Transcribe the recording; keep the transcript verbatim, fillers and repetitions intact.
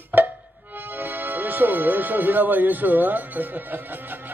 এসো এসো হীরাবাই, এসো। হ্যাঁ।